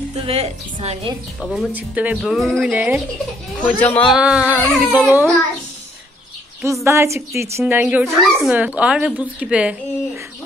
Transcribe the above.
Çıktı ve bir saniye, balonu çıktı ve böyle kocaman bir balon. Buz daha çıktı içinden, gördünüz mü? Çok ağır ve buz gibi.